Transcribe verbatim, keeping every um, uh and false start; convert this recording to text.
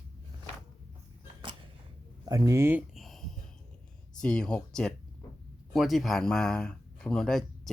อันนี้ สี่ หก เจ็ด งวดที่ผ่านมาคำนวณได้